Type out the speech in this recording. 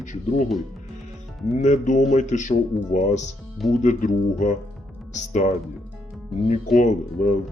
Чи другої, не думайте, що у вас буде друга стадія. Ніколи. ВЛК.